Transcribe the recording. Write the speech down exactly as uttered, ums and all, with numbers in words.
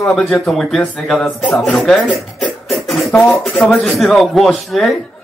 Będzie to mój pies nie gada z psami, okej? I kto, kto będzie śpiewał głośniej,